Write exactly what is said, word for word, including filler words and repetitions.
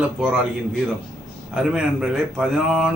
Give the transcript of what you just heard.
போராளியின் வீரம். அருமை நண்பர்களே, பதினான்கு.